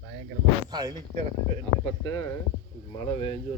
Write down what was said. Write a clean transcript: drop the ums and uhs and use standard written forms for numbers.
பயங்கரமாக. அப்பத்தான் மழை பெஞ்சு.